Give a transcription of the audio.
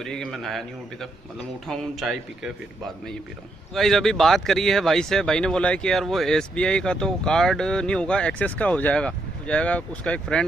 कि मैं नहाया नहीं हूँ अभी तक, मतलब उठा हूँ चाय पी के फिर बाद में ये पी रहा हूँ। गाइस अभी बात करी है भाई से, भाई ने बोला है कि यार वो SBI का तो कार्ड नहीं होगा, एक्सिस का हो जाएगा। उसका एक फ्रेंड।